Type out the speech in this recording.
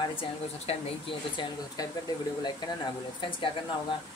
हमारे चैनल को सब्सक्राइब नहीं किए तो चैनल को सब्सक्राइब कर दे, वीडियो को लाइक करना ना भूलें। फ्रेंड्स, क्या करना होगा,